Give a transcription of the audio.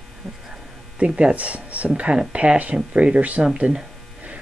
I think that's some kind of passion fruit or something.